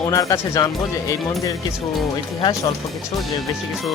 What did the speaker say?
ওনার কাছে জানবো যে এই মন্দিরের কিছু ইতিহাস, অল্প কিছু, যে বেশি কিছু।